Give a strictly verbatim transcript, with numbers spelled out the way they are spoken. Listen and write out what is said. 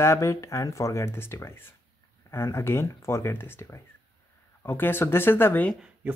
Tap it and forget this device, and again forget this device. Okay, so this is the way you